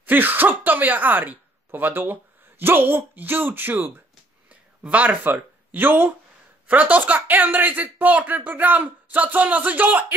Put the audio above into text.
Fy sjutton vad jag är arg! På vad då? Jo, YouTube! Varför? Jo, för att de ska ändra i sitt partnerprogram så att sådana som jag